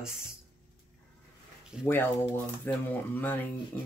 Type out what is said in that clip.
Well of them wanting money, you